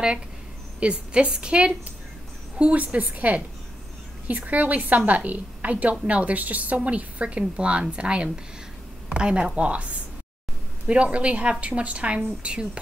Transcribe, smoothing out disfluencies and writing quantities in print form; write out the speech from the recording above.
Is this kid? Who's this kid? He's clearly somebody. I don't know. There's just so many freaking blondes, and I am at a loss. We don't really have too much time to